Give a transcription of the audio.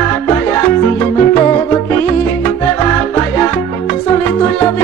Si yo me quedo aquí, tú te vas pa' allá. Solito en la vida.